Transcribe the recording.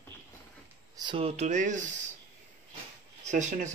So today's session is